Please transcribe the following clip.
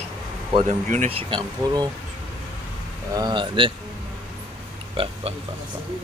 بادمجون شکم پر و بله. به به به به.